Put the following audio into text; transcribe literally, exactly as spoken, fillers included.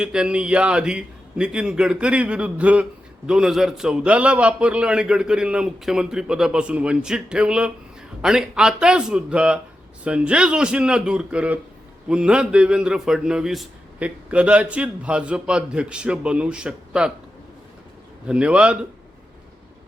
त्यांनी याआधी नितीन गडकरी विरुद्ध दोन हजार चौदाला वापरलं आणि गडकरींना मुख्यमंत्री पदापासून वंचित ठेवलं आणि आता सुद्धा संजय जोशींना दूर करत पुन्हा देवेंद्र फडणवीस हे कदाचित भाजपाध्यक्ष बनू शकतात. धन्यवाद.